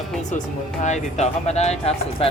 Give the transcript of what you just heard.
พูสูตรสมุนไพรติดต่อเข้ามาได้ครับ